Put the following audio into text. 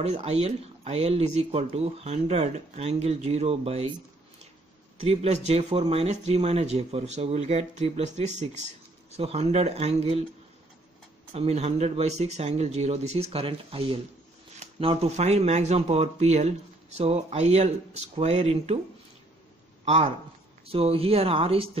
What is IL? IL is equal to 100 angle 0 by 3 plus J4 minus 3 minus J4. So we will get 3 plus 3 6. So 100 angle, I mean 100 by 6 angle 0. This is current IL. Now to find maximum power PL, so IL square into R. So here R is